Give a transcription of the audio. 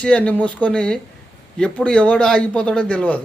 అన్ని మూసుకొని ఎప్పుడు ఎవడు ఆగిపోతాడో తెలియదు.